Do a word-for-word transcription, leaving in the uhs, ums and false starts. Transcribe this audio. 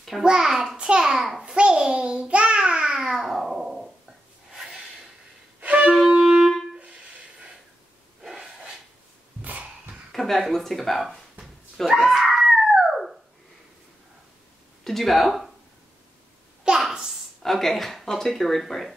Count. One, two, three, go! Come back and let's take a bow. Go like this. Did you bow? Yes. Okay, I'll take your word for it.